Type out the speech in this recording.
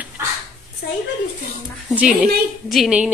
सही में गिफ्ट है? जी नहीं, जी नहीं।